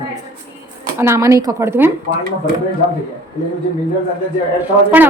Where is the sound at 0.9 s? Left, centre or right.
Centre.